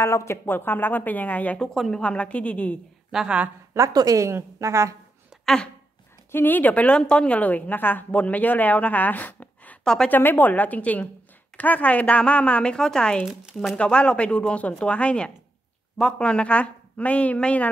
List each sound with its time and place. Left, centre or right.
0.0 s speech: left
0.5 s a woman's voice: left
1.6 s speech: centre
2.0 s a woman's voice: left
3.1 s a woman's voice: centre
3.7 s a woman's voice: right
5.4 s a sound: centre
6.3 s a woman's voice: left
12.7 s a woman's voice: centre